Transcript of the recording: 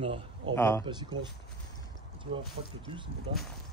Avloppet kost. Jag tror jag 40 000 på den.